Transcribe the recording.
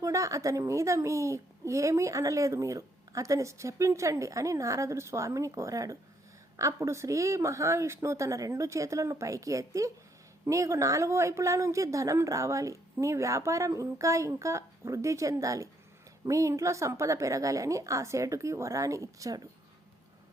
కూడా అతని మీద మీ ఏమీ అనలేదు, మీరు అతని శపించండి అని నారదుడు స్వామిని కోరాడు. అప్పుడు శ్రీ మహావిష్ణువు తన రెండు చేతులను పైకి ఎత్తి, నీకు నాలుగు వైపులా నుంచి ధనం రావాలి, నీ వ్యాపారం ఇంకా ఇంకా వృద్ధి చెందాలి, మీ ఇంట్లో సంపద పెరగాలి అని ఆ సేటుకి వరాన్ని ఇచ్చాడు.